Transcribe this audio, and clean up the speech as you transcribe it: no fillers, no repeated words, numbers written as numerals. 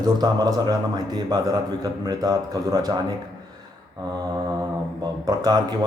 खजूर तर आम्हाला सगळ्यांना माहिती आहे, बाजारात विकत मिळतात. खजुराच्या अनेक प्रकार किंवा.